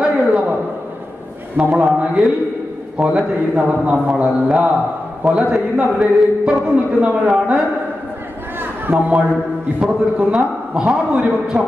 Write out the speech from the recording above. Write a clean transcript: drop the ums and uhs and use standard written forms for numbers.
കൊലയുള്ളവർ നമ്മളാണെങ്കിൽ കൊല ചെയ്യുന്നവർ നമ്മളല്ല. കൊല ചെയ്യുന്നവരുടെ ഇപ്പുറത്ത് നിൽക്കുന്നവരാണ് നമ്മൾ. ഇപ്പുറത്ത് നിൽക്കുന്ന മഹാഭൂരിപക്ഷം.